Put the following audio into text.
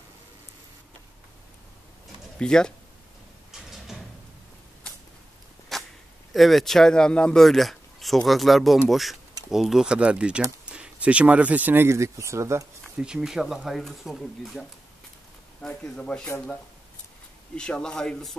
Bir gel. Evet, Çaylan'dan böyle. Sokaklar bomboş. Olduğu kadar diyeceğim. Seçim arifesine girdik bu sırada. Seçim inşallah hayırlısı olur diyeceğim. Herkese başarılar. İnşallah hayırlısı.